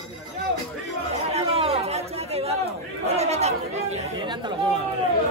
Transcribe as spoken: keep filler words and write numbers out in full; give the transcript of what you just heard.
Viene hasta los huevos.